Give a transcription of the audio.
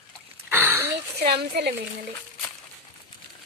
പിന്നെ ശ്രംസെല്ലാം വരുന്നുണ്ട്.